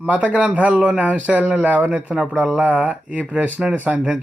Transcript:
మత గ్రంథాల్లోని అంశాలను లేవనెత్తినప్పుడల్లా ఈ ప్రశ్నని.